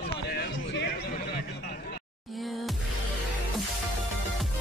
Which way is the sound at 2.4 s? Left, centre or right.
Centre.